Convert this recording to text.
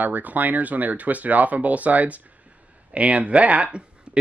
recliners when they were twisted off on both sides. And that